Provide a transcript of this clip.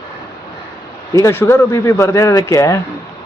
ಈಗ sugar BP ಬರದೇ ಇರೋದಕ್ಕೆ.